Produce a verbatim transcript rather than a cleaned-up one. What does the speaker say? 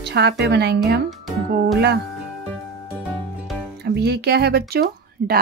छा पे बनाएंगे हम गोला। अब ये क्या है बच्चों?